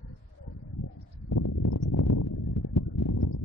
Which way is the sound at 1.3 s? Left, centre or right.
Left.